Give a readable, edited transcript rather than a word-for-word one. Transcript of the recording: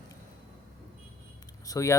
So या.